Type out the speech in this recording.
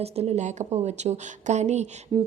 లేకపోవచ్చు. కానీ.